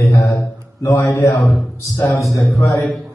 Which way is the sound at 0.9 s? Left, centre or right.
Left.